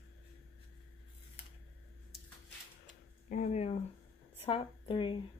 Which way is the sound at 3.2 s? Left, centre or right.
Left.